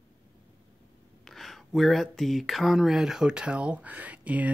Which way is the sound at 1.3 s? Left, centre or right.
Centre.